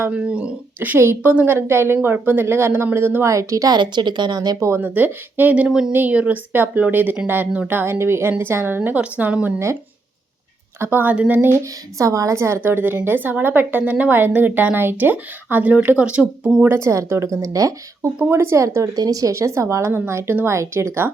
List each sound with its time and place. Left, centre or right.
0.1 s speech: centre
0.9 s a woman's voice: right
3.2 s speech: right
4.8 s speech: right
5.6 s speech: centre
5.9 s speech: right
7.7 s a woman's voice: right
10.8 s speech: right
11.5 s a woman's voice: right; by 16.5 s centre
16.6 s speech: right
18.9 s a woman's voice: right